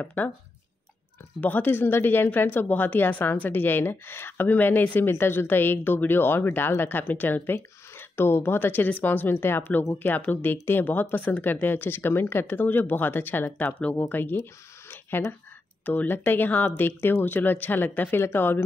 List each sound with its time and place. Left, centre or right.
0.0 s a woman's voice: left
1.4 s a woman's voice: left